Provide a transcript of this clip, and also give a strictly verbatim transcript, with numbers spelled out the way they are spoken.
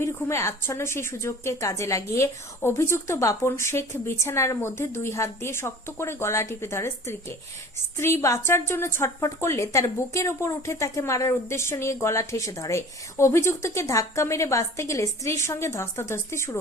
ঘুমে আচ্ছন্ন সেই সুযোগকে কাজে লাগিয়ে অভিযুক্ত বাপন শেখ বিছানার মধ্যে দুই হাত দিয়ে শক্ত করে গলা টিপে ধরে স্ত্রীকে। স্ত্রী বাঁচার জন্য ছটফট করলে তার বুকের ওপর উঠে তাকে মারার উদ্দেশ্য নিয়ে গলা ঠেসে ধরে। অভিযুক্তকে ধাক্কা মেরে বাঁচতে গেলে স্ত্রীর সঙ্গে ধস্তাধস্তি শুরু।